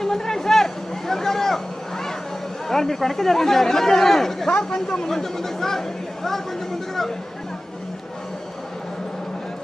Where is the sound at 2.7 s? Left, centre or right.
Centre.